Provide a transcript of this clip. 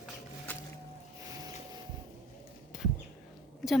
Jam.